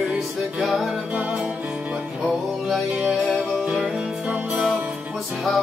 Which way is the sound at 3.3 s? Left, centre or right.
Right.